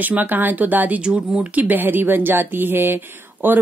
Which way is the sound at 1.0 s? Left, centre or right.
Centre.